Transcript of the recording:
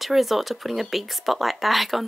To resort to putting a big spotlight bag on.